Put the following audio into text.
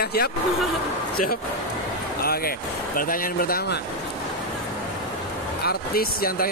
Siap? Siap. Oke, pertanyaan pertama. Artis yang terakhir.